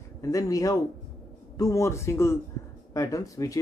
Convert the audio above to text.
And then we have two more single patterns, which